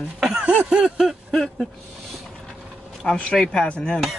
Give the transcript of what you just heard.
I'm straight passing him.